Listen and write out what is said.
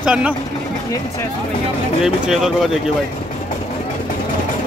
ना ये भी 600 रुपये का। देखिए भाई।